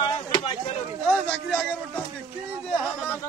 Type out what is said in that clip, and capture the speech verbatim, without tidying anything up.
এই জাকির আগের ওটা কি যে হালাত।